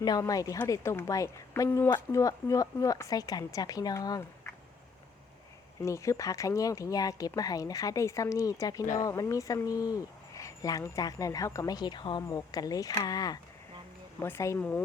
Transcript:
หน่อไม้ที่เฮาได้ต้มไว้มายั่วยั่วยั่วยั่วใส่กันจ้าพี่น้อง นี่คือผักขะแยงที่ย่าเก็บมาให้นะคะ ได้ส่ำนี้จ้าพี่น้อง มันมีส่ำนี้ หลังจากนั้นเฮาก็มาเฮ็ดห่อหมกกันเลยค่ะ บ่ใส่หมู